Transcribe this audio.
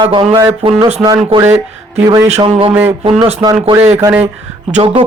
গঙ্গায় পুণ্য স্নান করে, ত্রিবেণী সঙ্গমে পুণ্য স্নান করে এখানে যজ্ঞ।